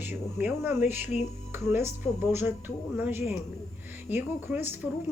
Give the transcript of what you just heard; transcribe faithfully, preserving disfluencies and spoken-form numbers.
Miał na myśli Królestwo Boże tu na ziemi. Jego królestwo również.